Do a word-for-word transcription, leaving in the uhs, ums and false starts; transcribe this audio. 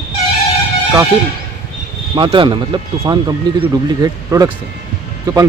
काफ़ी मात्रा में, मतलब तूफान कंपनी के जो डुप्लीकेट प्रोडक्ट्स हैं, जो पंखे।